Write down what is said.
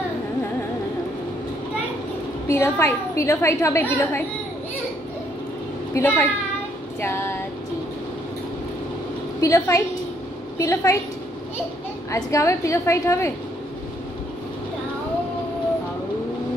Pillow fight, pillow fight হবে, pillow fight, pillow fight, চাচি, pillow fight, pillow fight আজকে হবে, pillow fight হবে।